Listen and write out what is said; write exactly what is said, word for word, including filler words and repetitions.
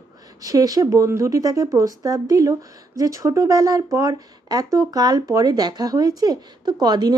শেষে বন্ধুটি তাকে প্রস্তাব দিল যে ছোটোবেলার পর এত কাল পরে দেখা হয়েছে, তো কদিনের।